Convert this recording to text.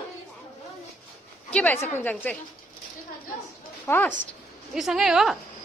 के भएछ कुन्जाङ चाहिँ? फर्स्ट योसँगै हो।